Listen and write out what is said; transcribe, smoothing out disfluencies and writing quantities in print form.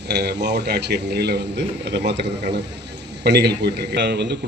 மாவட்ட ஆட்சியர் நிலையில் வந்து அதை மாற்றுறதுக்கான பணிகள் போயிட்டுருக்கு. வந்து.